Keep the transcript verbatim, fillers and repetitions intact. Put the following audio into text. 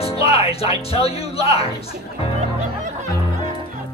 Lies, I tell you, lies.